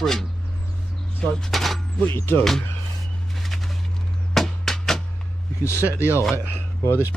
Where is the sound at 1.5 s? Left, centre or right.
Centre.